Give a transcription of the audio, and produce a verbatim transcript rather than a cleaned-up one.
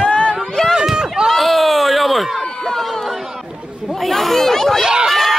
Oh, jammer.